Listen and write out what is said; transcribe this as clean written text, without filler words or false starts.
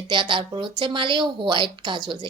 তারপর হচ্ছে মালি হোয়াইট কাজল।